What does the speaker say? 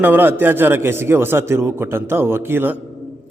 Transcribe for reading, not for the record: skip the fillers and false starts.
ಅವರ ಅತ್ಯಾಚಾರ ಕೇಸಿಗೆ ಹೊಸ ತಿರುವು ಕೊಟ್ಟಂತ ವಕೀಲ.